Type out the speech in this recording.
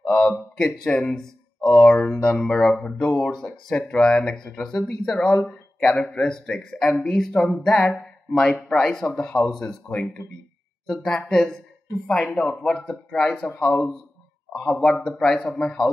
kitchens or number of doors, etc. and etc. So these are all characteristics, and based on that, my price of the house is going to be. So that is to find out what's the price of house, what the price of my house.